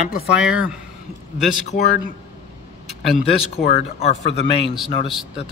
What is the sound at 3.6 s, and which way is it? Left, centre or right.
Speech, left.